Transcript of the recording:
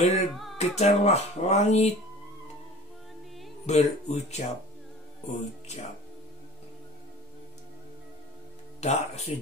Bergetarlah langit berucap-ucap. Tak.